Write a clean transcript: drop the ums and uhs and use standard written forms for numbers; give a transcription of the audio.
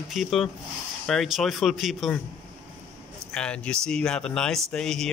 People, very joyful people. And you see, you have a nice day here.